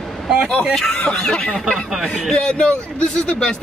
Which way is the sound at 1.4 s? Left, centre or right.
Left.